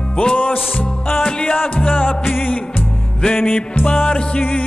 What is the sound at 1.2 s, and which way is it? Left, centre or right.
Music, centre.